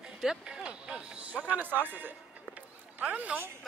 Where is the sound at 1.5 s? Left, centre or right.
Right.